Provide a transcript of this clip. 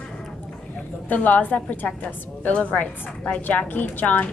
The Laws That Protect Us, Bill of Rights, by Jackie, John,